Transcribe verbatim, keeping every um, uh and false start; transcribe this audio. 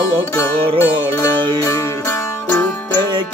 το ρολόι, ούτε.